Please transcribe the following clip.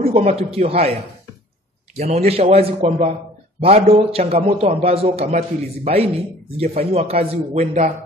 Kwa matukio haya yanaonyesha wazi kwamba bado changamoto ambazo kamati ilizibaini zingefanyiwa kazi huenda.